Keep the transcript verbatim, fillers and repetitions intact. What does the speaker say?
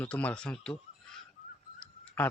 तुम्हाला सांगतो.